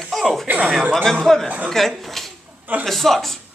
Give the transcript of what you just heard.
Oh, here I am. I'm in Plymouth. Okay. This sucks.